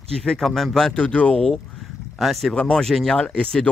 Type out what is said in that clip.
Qui fait quand même 22 euros. Hein, c'est vraiment génial et c'est.